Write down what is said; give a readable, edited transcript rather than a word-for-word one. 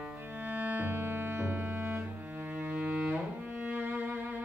(no speech)